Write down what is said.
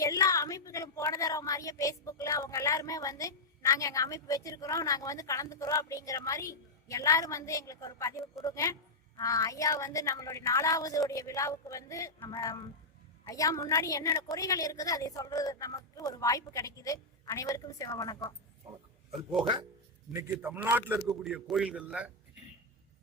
எல்லா அமைப்புகளும் போன தடவை மாதிரியே ஃபேஸ்புக்கில் அவங்க எல்லாருமே வந்து நாங்கள் எங்கள் அமைப்பு வச்சிருக்கிறோம், நாங்கள் வந்து கலந்துக்கிறோம் அப்படிங்கிற மாதிரி எல்லாரும் வந்து எங்களுக்கு ஒரு பதிவு கொடுங்க. ஐயா வந்து நம்மளுடைய நாலாவது உடைய விழாவுக்கு வந்து நம்ம ஐயா முன்னாடி என்னென்ன குறைகள் இருக்குது அதை சொல்றது நமக்கு ஒரு வாய்ப்பு கிடைக்குது. அனைவருக்கும் சிவ வணக்கம். அது போக இன்னைக்கு தமிழ்நாட்டில் இருக்கக்கூடிய கோயில்களில்.